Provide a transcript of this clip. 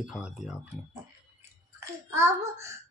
दिखा दिया आपने। अब।